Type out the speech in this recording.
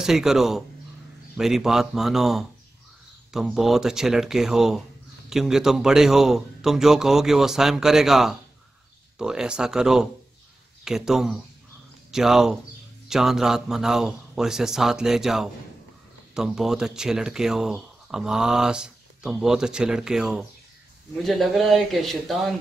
ऐसे ही करो, मेरी बात मानो, तुम बहुत अच्छे लड़के हो, क्योंकि तुम बड़े हो, तुम जो कहोगे वो साइम करेगा। तो ऐसा करो कि तुम जाओ, चांद रात मनाओ और इसे साथ ले जाओ। तुम बहुत अच्छे लड़के हो अमास, तुम बहुत अच्छे लड़के हो। मुझे लग रहा है कि शैतान।